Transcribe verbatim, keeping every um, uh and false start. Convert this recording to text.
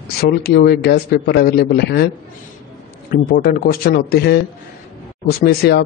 Solve किए हुए gas paper available हैं, इंपॉर्टेंट क्वेश्चन होते हैं, उसमें से आप।